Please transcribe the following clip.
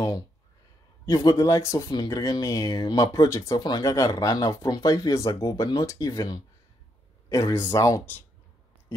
You've got the likes of ningirikeni maprojects akufanira kunge akarana from 5 years ago, but not even a result.